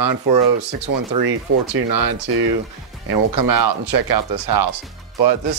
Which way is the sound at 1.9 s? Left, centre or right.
Right.